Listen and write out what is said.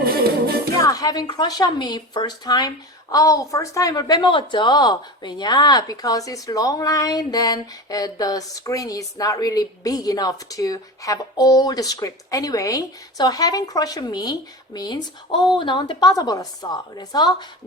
Yeah, having crush on me first time. Oh, first time을 빼먹었죠. 왜냐? Because it's long line, then the screen is not really big enough to have all the script. Anyway, so having crush on me means, oh, 나한테 빠져버렸어. 그래서